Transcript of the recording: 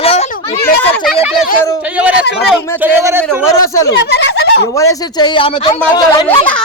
ఎట్లేస్తారు? చెయ్యి ఎట్లేస్తారు? చెయ్యి ఎవరేస్తారు? పబ్లిక్ మీద చెయ్యి మీరు ఎవరు అసలు? ఎవరేసి చెయ్యి? ఆమెతో మాట్లాడాలి.